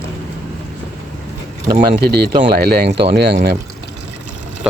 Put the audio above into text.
น้ำมันที่ดีต้องไหลแรงต่อเนื่องนะครับ